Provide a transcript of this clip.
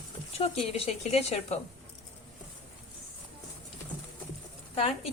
Çok iyi bir şekilde çırpalım. Ben